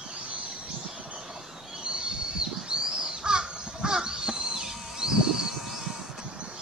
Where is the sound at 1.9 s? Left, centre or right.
Right.